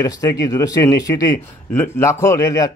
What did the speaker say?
रास्ते की दुरुस्ती निश्चित ही लाखों रेल।